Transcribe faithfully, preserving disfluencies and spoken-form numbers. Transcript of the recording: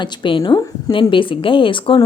మర్చిపోయాను. నేను బేసిక్గా వేసుకోను.